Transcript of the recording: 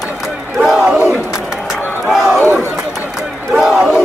Raúl! Raúl! Raúl!